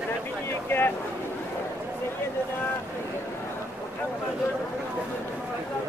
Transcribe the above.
نبيك سيدنا محمد.